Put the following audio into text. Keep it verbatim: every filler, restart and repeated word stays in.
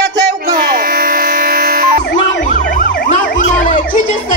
Światełko! Z nami na finale trzydziestego.